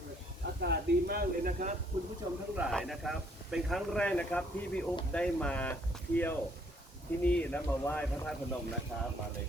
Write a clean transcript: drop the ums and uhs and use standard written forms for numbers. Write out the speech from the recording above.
อากาศดีมากเลยนะครับ คุณผู้ชมทั้งหลายนะครับ เป็นครั้งแรกนะครับที่พี่อุ๊บได้มาเที่ยว ที่นี่และมาไหว้พระธาตุพนมนะครับมาเลย